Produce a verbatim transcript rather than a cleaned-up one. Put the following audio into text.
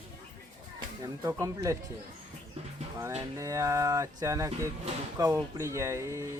એમ તો કમ્પ્લીટ છે, પણ એમને આ અચાનક એક દુખાવો ઉપડી જાય એ.